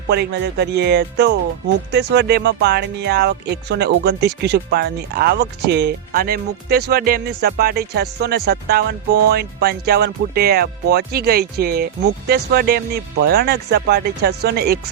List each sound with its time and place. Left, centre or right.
0.1 s speech: right